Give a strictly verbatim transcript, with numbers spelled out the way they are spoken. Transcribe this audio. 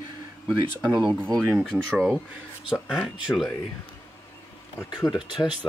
with its analog volume control. So actually, I could test that.